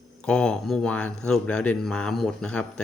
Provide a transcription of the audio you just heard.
ก็เมื่อวานสรุปแล้วเด่นมาหมดนะครับ